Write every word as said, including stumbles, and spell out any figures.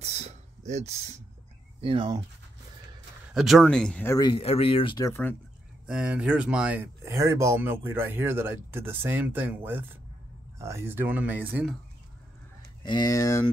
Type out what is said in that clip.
It's, it's you know, a journey. Every, every year's different. And here's my hairy ball milkweed right here that I did the same thing with. Uh, he's doing amazing. And